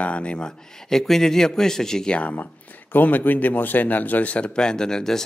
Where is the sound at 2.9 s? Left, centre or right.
Left.